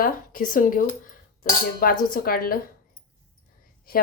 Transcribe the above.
खिसून घेऊ. तर हे बाजूचं काढलं. ह्या.